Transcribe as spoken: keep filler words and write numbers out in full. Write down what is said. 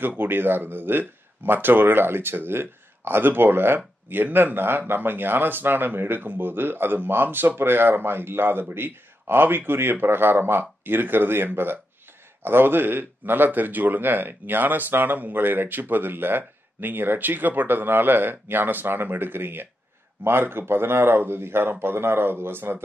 கூடியதா இருந்தது, மற்றவர்கள் அழிச்சது. அதுபோல என்னன்னா, நம்ம ஞானஸ்நானம் எடுக்கும்போது அது மாம்ச பிரகாரமா இல்லாதபடி ஆவிக்குரிய பிரகாரமா இருக்கிறது என்பதை அதாவது நல்லா தெரிஞ்சுக்கொள்ளுங்க. ஞானஸ்நானம் உங்களை ரட்சிப்பதில்லை, நீங்க ரட்சிக்கப்பட்டதுனால ஞானஸ்நானம் எடுக்கிறீங்க. மார்க் பதினாறாவது அதிகாரம் பதினாறாவது வசனத்தை.